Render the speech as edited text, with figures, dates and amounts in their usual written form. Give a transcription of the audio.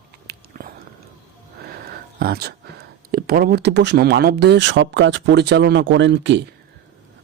আচ্ছা, পরবর্তী প্রশ্ন, মানবদেহের সব কাজ পরিচালনা করেন কে?